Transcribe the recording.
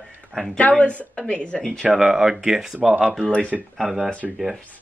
And that was amazing. Each other our gifts, well, our belated anniversary gifts.